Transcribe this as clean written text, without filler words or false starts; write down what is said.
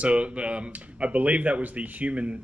So I believe that was the human.